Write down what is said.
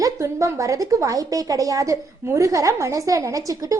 துன்பம் வர்றதுக்கு வாய்ப்பே கிடையாது. முருகரை மனசுல நினைச்சுக்கிட்டு.